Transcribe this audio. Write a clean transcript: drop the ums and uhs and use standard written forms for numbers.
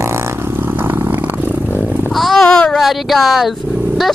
Alrighty guys, this